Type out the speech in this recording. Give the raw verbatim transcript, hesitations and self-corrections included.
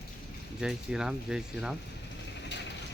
Jai Sriram, Jai Sriram.